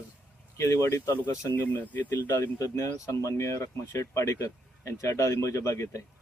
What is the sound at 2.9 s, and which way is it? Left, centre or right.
Speech, left.